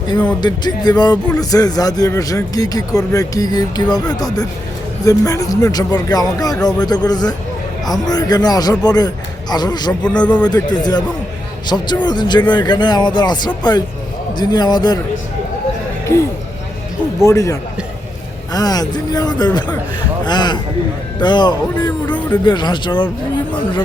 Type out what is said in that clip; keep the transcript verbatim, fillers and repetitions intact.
ইমামউদ্দিন ঠিক যেভাবে বলেছে জাতীয় এভিয়েশন কী কী করবে, কী কী কীভাবে তাদের যে ম্যানেজমেন্ট সম্পর্কে আমাকে আগে অবহিত করেছে। আমরা এখানে আসার পরে আসলে সম্পূর্ণভাবে দেখতেছি এবং সবচেয়ে বড় জিনিস হলো এখানে আমাদের আশরাফ ভাই, যিনি আমাদের কি বডিগার্ড, হ্যাঁ, যিনি আমাদের, হ্যাঁ, তো উনি মোটামুটি বেশ হাস্যকর মানুষ।